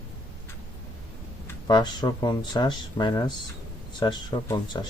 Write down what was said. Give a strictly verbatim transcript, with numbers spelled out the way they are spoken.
পাঁচশো পঞ্চাশ মাইনাস চারশো পঞ্চাশ।